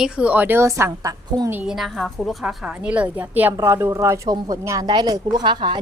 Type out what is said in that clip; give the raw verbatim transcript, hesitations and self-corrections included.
นี่คือออเดอร์สั่งตัดพรุ่งนี้นะคะ คุณลูกค้าขานี่เลยเดี๋ยวเตรียมรอดูรอชมผลงานได้เลยคุณลูกค้าขา